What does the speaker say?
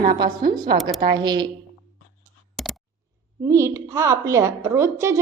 मनापासून स्वागत आहे. मीठ हा आपल्या रोजच्या.